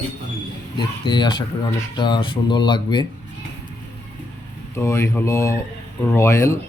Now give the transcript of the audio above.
দেখতে আশা করি অনেকটা সুন্দর লাগবে। তো এই হলো রয়্যাল।